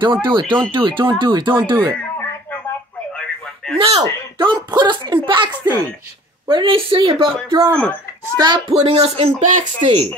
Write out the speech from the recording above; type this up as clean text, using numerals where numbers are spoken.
Don't do it, don't do it, don't do it, don't do it. No! Don't put us in backstage! What did I say about drama? Stop putting us in backstage!